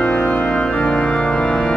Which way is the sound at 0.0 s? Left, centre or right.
Centre.